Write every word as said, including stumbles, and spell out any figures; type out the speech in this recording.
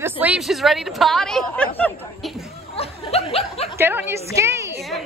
To sleep, she's ready to party. Get on your ski.